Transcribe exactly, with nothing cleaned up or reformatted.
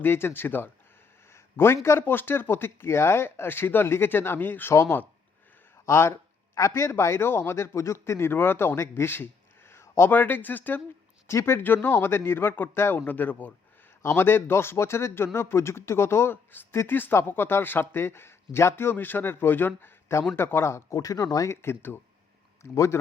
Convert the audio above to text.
দিয়েছেন শ্রীধর। গোয়েঙ্কার পোস্টের প্রতিক্রিয়ায় শ্রীধর লিখেছেন, আমি সহমত। আর অ্যাপের বাইরেও আমাদের প্রযুক্তি নির্ভরতা অনেক বেশি। অপারেটিং সিস্টেম, চিপের জন্য আমাদের নির্ভর করতে হয় অন্যদের ওপর। আমাদের দশ বছরের জন্য প্রযুক্তিগত স্থিতিস্থাপকতার স্বার্থে জাতীয় মিশনের প্রয়োজন, তেমনটা করা কঠিনও নয় কিন্তু। বৈদ্যনাথ।